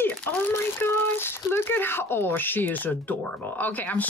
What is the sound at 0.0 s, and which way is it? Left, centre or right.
Speech, left.